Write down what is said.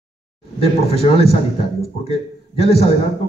De profesionales sanitarios, porque ya les adelanto.